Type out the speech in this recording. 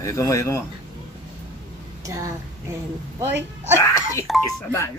Yuko mo, yuko mo. Jack and Poy. Isa na.